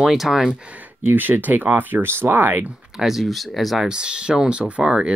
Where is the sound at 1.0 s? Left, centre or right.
Right.